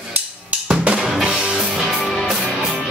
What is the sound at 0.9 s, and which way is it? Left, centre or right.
Drum kit, centre.